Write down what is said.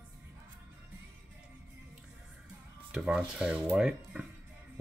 Devonte White.